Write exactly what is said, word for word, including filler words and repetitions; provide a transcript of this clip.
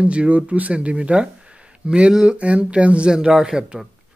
Zero two centimeter male and ট্ৰেন্সজেণ্ডাৰৰ ক্ষেত্ৰত।